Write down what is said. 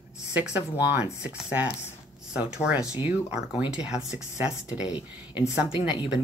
Six of Wands, success. So Taurus, you are going to have success today in something that you've been